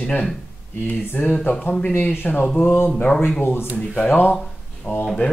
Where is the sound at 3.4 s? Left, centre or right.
Left.